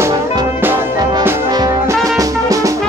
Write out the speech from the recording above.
(no speech)